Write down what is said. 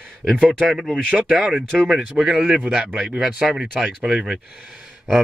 Infotainment will be shut down in 2 minutes. We're going to live with that bleep. We've had so many takes, believe me.